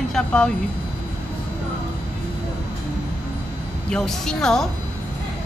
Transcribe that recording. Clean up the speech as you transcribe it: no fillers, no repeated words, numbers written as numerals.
一下鲍鱼，有心喽。